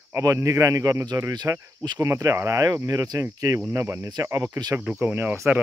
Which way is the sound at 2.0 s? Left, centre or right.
Right.